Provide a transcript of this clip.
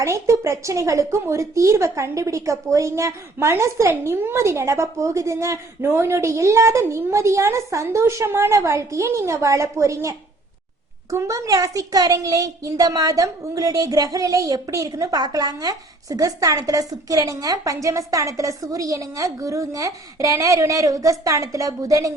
அனைத்து பிரச்சனைகளுக்கும் ஒரு தீர்வை கண்டுபிடிக்க போறீங்க. மனசுல நிம்மதி நிலவ போகுதுங்க. நோய் நொடி இல்லாத நிம்மதியான சந்தோஷமான வாழ்க்கையை நீங்க வாழ போறீங்க. கும்பம் ராசிக்காரங்களே, இந்த மாதம் உங்களுடைய கிரகநிலை எப்படி இருக்குன்னு பார்க்கலாங்க. சுகஸ்தானத்துல சுக்கிரனுங்க, பஞ்சமஸ்தானத்துல சூரியனுங்க, குருங்க, ரண ருண ரோகஸ்தானத்துல புதனுங்க.